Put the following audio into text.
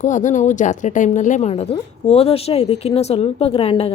ಅದು ನಾವು ಜಾತ್ರೆ ಟೈಮ್ನಲ್ಲೇ ಮಾಡೋದು. ಹೋದ ವರ್ಷ ಇದಕ್ಕಿಂತ ಸ್ವಲ್ಪ ಗ್ರ್ಯಾಂಡಾಗಿ.